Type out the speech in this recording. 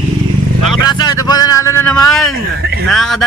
Mga braso, ito po nanalo na naman. Nakakadalawa.